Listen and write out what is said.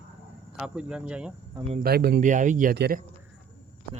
આપણું જ ગામ છે અહીંયા. અમે ભાઈબંધ બે આવી ગયા અત્યારે.